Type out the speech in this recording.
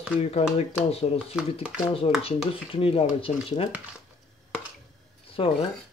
Suyu kaynadıktan sonra, su bittikten sonra içinde sütünü ilave edeceğim içine. Sonra.